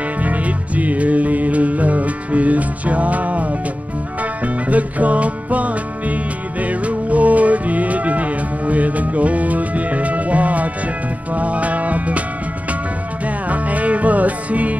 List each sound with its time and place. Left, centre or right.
0.2 s music: right
13.2 s music: right